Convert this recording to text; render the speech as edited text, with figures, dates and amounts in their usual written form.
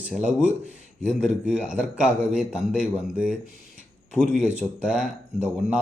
செலவு இருந்திருக்கு. அதற்காகவே தந்தை வந்து பூர்வீக சொத்தை இந்த 1.